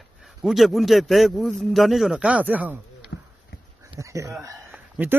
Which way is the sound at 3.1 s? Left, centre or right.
Left.